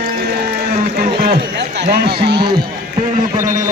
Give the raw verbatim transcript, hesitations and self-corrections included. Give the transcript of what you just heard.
কিন্তু নরসিংদী পূর্ণ করে নিল।